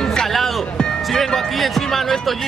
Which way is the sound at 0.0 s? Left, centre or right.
Centre.